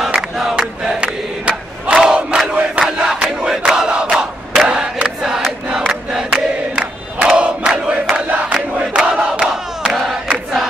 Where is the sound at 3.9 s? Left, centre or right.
Centre.